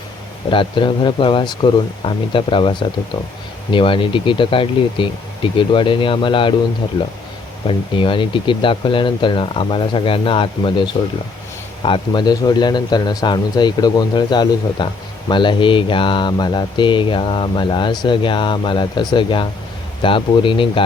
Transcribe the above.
रात्रभर प्रवास करून आम्ही त्या प्रवासात होतो. निवानी तिकीटं काढली होती. तिकीटवाल्याने आम्हाला अडवून धरलं, पण निवानी तिकीट दाखवल्यानंतर ना आम्हाला सगळ्यांना आतमध्ये सोडलं. आतमध्ये सोडल्यानंतर ना सानूचा इकडं गोंधळ चालूच होता. मला हे घ्या, मला ते घ्या, मला असं घ्या, मला तसं घ्या. त्या पोरीने.